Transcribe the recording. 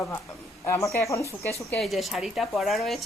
আমাকে এখন শুকে শুকে এই যে শাড়িটা পরা রয়েছে।